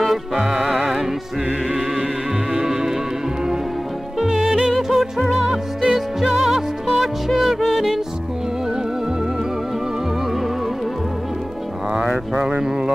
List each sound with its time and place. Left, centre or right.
0.0 s music: centre
2.5 s music: centre
4.2 s music: centre
5.5 s music: centre
5.9 s music: centre
12.4 s a sound: centre